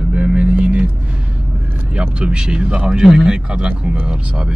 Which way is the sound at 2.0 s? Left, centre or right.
Right.